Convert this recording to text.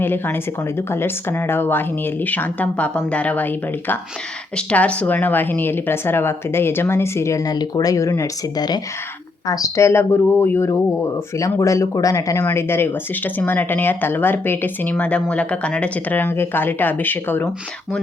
ಮೇಲೆ ಕಾಣಿಸಿಕೊಂಡಿದ್ದು ಕಲರ್ಸ್ ಕನ್ನಡ ವಾಹಿನಿಯಲ್ಲಿ ಶಾಂತಂ ಪಾಪಂ ಧಾರಾವಾಹಿ ಬಳಿಕ ಸ್ಟಾರ್ ಸುವರ್ಣ ವಾಹಿನಿಯಲ್ಲಿ ಪ್ರಸಾರವಾಗ್ತಿದ್ದ ಯಜಮಾನಿ ಸೀರಿಯಲ್ನಲ್ಲಿ ಕೂಡ ಇವರು ನಟಿಸಿದ್ದಾರೆ. ಅಷ್ಟೇ ಅಲ್ಲ ಗುರು, ಇವರು ಫಿಲಮ್ಗಳಲ್ಲೂ ಕೂಡ ನಟನೆ ಮಾಡಿದ್ದಾರೆ. ವಸಿಷ್ಠ ಸಿಂಹ ನಟನೆಯ ತಲ್ವಾರ್ ಪೇಟೆ ಸಿನಿಮಾದ ಮೂಲಕ ಕನ್ನಡ ಚಿತ್ರರಂಗಕ್ಕೆ ಕಾಲಿಟ್ಟ ಅಭಿಷೇಕ್ ಅವರು.